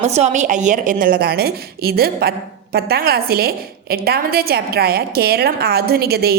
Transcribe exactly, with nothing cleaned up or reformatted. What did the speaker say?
രാമസ്വാമി അയ്യർ എന്നുള്ളതാണ്. ഇത് പത്താം ക്ലാസ്സിലെ എട്ടാമത്തെ ചാപ്റ്ററായ കേരളം ആധുനികതയിൽ.